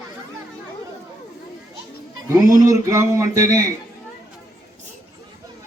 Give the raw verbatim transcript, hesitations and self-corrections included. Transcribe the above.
గుమ్మనూరు గ్రామం అంటేనే.